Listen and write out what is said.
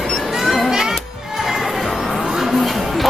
감사합니다.